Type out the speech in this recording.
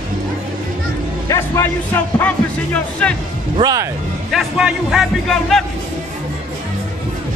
That's why you so pompous in your city. Right. That's why you happy-go-lucky.